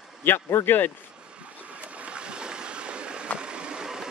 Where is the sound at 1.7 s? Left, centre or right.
Right.